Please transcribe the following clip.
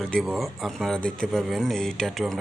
দিব, আপনারা দেখতে পাবেন এই ট্যাটু আমরা।